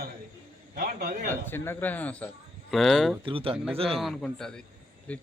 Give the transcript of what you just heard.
చిన్న గ్రహం సార్. ఆ? తిరుగుతాను. చిన్న గ్రహం అనుకుంటా అది.